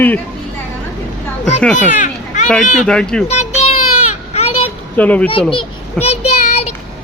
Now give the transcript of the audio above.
Thank you, thank you. چلو وی چلو۔